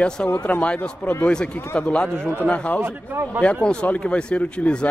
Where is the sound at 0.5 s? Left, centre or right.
Left.